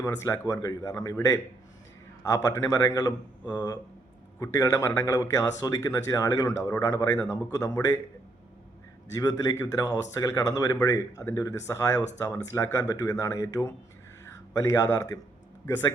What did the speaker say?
മനസ്സിലാക്കുവാൻ കഴിയൂ. കാരണം ഇവിടെ ആ പട്ടിണി മരണങ്ങളും കുട്ടികളുടെ മരണങ്ങളുമൊക്കെ ആസ്വദിക്കുന്ന ചില ആളുകളുണ്ട്. അവരോടാണ് പറയുന്നത്, നമുക്ക് നമ്മുടെ ജീവിതത്തിലേക്ക് ഇത്തരം അവസ്ഥകൾ കടന്നു വരുമ്പോഴേ അതിൻ്റെ ഒരു നിസ്സഹായ അവസ്ഥ മനസ്സിലാക്കാൻ പറ്റൂ എന്നാണ് ഏറ്റവും വലിയ യാഥാർത്ഥ്യം. ഗസ.